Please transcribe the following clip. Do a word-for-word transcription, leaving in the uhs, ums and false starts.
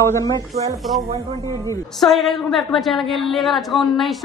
Thousand में twelve pro one twenty eight G B. So hey guys, welcome back to my channel के लेकर आ चुका हूँ नई।